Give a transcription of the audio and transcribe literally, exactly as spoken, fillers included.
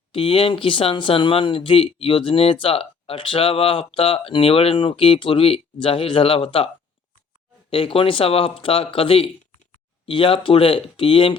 P M किसान सन्मान निधी योजनेचा अठरावा हप्ता निवडणुकीपूर्वी जाहीर झाला होता. एकोणिसावा हप्ता कधी? यापुढे पी एम.